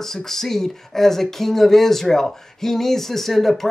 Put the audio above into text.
Succeed as a king of Israel. He needs to send a